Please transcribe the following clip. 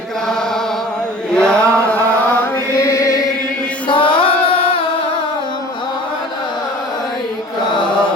ইয়া হাবিব সালাম আলাইকা।